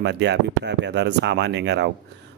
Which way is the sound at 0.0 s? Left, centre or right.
Right.